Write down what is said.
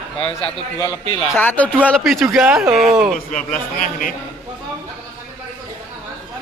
Kalau 1-2 lebih lah. 1-2 lebih juga. Oh. 12,5 ini.